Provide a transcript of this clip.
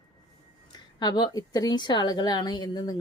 അപ്പോൾ ഇത്രയും ഷാളുകളാണ് ഇന്ന്.